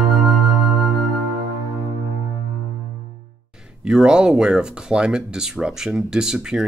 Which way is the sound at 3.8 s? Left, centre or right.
Centre.